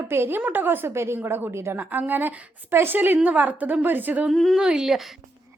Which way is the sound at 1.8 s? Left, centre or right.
Right.